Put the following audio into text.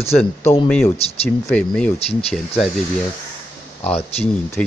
政都没有经费，没有金钱在这边经营推。